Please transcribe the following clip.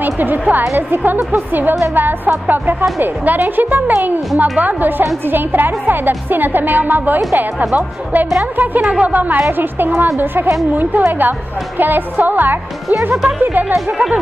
De toalhas e, quando possível, levar a sua própria cadeira. Garantir também uma boa ducha antes de entrar e sair da piscina também é uma boa ideia, tá bom? Lembrando que aqui na Global Mar a gente tem uma ducha que é muito legal, que ela é solar, e eu já tô aqui dando a dica do